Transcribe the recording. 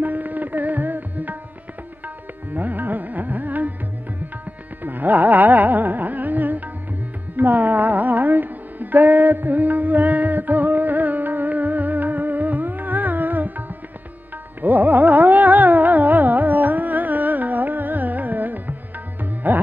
ना दे तू।